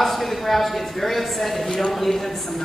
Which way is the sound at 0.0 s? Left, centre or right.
Centre.